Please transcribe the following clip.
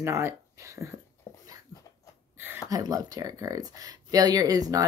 Not, I love tarot cards. Failure is not